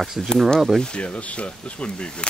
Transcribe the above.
Oxygen robbing. Yeah, this wouldn't be a good.